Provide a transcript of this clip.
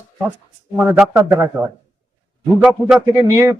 মানে ডাক্তার দেখাতে হয়। দুর্গা পূজা থেকে নিয়ে।